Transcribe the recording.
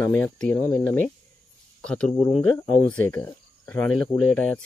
9ක් තියෙනවා මෙන්න මේ කතුරු බුරුංග අවුන්සයක. රනිල කුලයට අයත්.